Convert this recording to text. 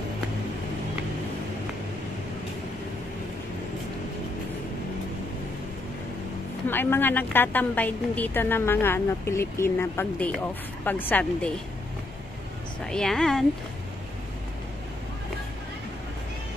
May mga nagtatambay din dito na mga ano, Pilipina pag day off, pag Sunday. So, ayan.